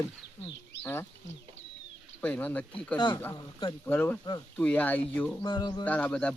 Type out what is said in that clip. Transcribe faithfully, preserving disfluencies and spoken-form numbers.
હમ. હા, પૈનો નક્કી કરી દીધું. હા, હા, કરી. બરોબર. હા. તું એ આવી ગયો. બરોબર. તારા બધા.